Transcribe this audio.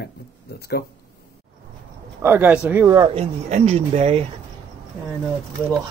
Let's go. All right, guys, so here we are in the engine bay. I know it's a little